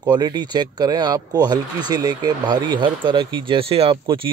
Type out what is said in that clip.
Quality check करें, आपको हल्की से लेके भारी हर तरह की जैसे आपको चीज़।